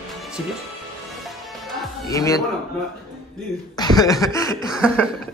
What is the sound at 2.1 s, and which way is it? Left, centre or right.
Speech, centre.